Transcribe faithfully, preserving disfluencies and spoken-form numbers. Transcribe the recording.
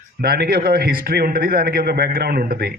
దానికి ఒక హిస్టరీ ఉంటుంది, దానికి ఒక బ్యాక్గ్రౌండ్ ఉంటుంది.